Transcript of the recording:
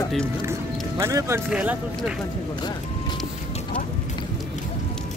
Team है। మనమే పని చేయాలా, చూసిన పని చేయకూడదా?